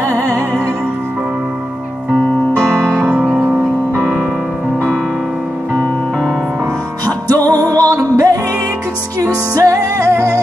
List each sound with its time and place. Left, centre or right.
3.0 s music: right
7.1 s music: right